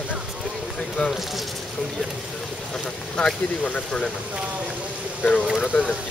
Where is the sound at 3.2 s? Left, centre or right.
Left.